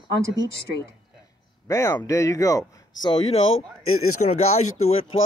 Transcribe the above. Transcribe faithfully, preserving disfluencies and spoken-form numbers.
Onto Beach Street. Bam, there you go. So, you know, it, it's gonna guide you through it. Plus,